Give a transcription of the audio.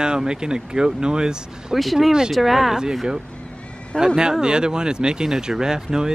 Now making a goat noise. We should name it giraffe. Is he a goat? I don't know. Now the other one is making a giraffe noise.